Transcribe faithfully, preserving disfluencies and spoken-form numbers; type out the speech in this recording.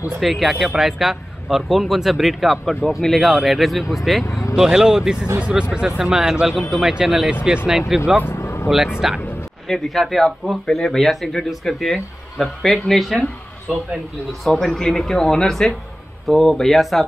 पूछते हैं क्या क्या प्राइस का और कौन कौन सा ब्रीड का आपका डॉग मिलेगा और एड्रेस भी पूछते हैं। तो hello, this is me Suraj Prasad Sharma and welcome to my channel S P S nine three vlogs. तो let's start. ये दिखाते हैं आपको, पहले भैया से इंट्रोड्यूस करते हैं the Pet Nation shop and clinic shop and clinic के ओनर से। तो भैया साहब।